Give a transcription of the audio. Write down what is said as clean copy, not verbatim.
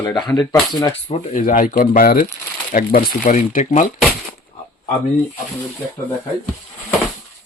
এটা 100% এক্সপোর্ট। এই যে আইকন বায়ারের একবার সুপার ইনটেক মাল। আমি আপনাদেরকে একটা দেখাই।